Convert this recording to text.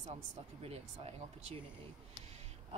Sounds like a really exciting opportunity.